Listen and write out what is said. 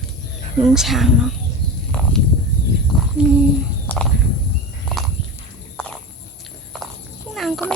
ลุงช้างเนาะ นางก็ไม่